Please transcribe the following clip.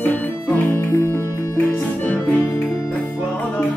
Un couvent, elle servit la foi en homme.